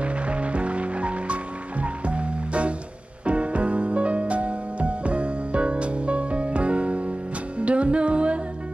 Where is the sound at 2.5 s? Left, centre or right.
Right.